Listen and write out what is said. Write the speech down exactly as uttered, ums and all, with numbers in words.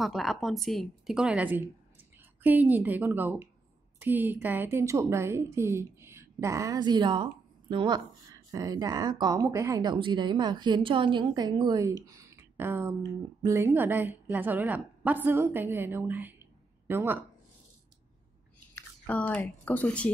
Hoặc là upon seeing. Thì câu này là gì? Khi nhìn thấy con gấu thì cái tên trộm đấy thì đã gì đó, đúng không ạ? Đấy, đã có một cái hành động gì đấy mà khiến cho những cái người um, lính ở đây là sau đấy là bắt giữ cái người đàn ông này, đúng không ạ? Rồi, câu số chín.